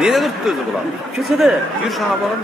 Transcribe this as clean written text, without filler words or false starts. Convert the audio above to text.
Nerede turibdi o'zi bular? Ko'chada. Yur, shuna borib.